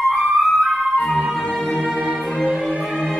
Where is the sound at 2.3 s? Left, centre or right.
Centre.